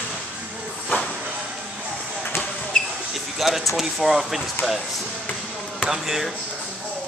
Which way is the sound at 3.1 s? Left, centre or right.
Centre.